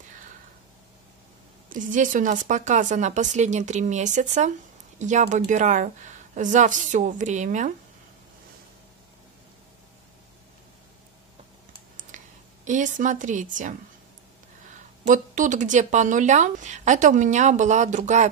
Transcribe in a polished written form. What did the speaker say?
Здесь у нас показано последние 3 месяца. Я выбираю за все время. И смотрите, вот тут, где по нулям, это у меня была другая